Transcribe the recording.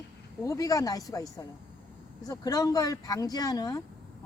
오비가 날 수가 있어요. 그래서 그런 걸 방지하는